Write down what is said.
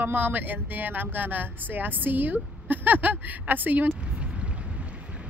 A moment, and then I'm gonna say I see you. I see you.